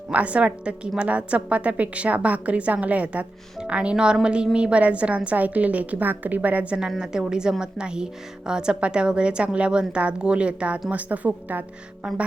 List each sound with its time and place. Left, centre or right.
0.1 s speech: right
7.0 s a woman's voice: centre; by 11.6 s right
12.0 s a woman's voice: centre